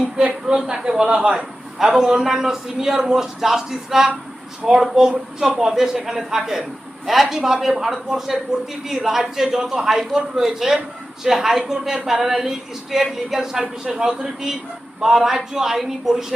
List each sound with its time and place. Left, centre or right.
0.0 s a sound: right
0.4 s speech: centre
1.8 s a man's voice: centre